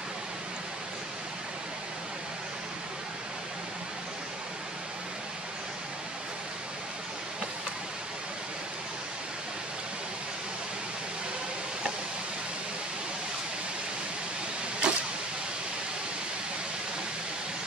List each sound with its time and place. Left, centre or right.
14.8 s vehicle: right